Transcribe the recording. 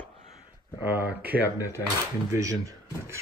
cabinet, I envision.